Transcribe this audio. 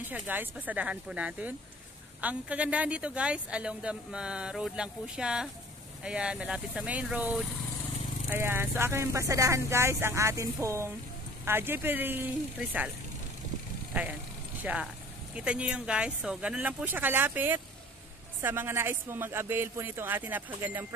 Siya guys, pasadahan po natin. Ang kagandahan dito guys, along the road lang po siya. Ayan, malapit sa main road. Ayan, so aking pasadahan guys, ang atin pong JP Rizal. Ayan, siya. Kita nyo yung guys. So, ganun lang po siya kalapit. Sa mga nais pong mag-avail po nitong ating napakagandang